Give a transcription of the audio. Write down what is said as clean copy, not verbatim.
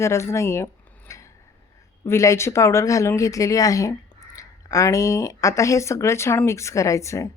गरज नाही आहे. विलायची पावडर घालून घेतलेली आहे आणि आता हे सगळं छान मिक्स करायचं आहे.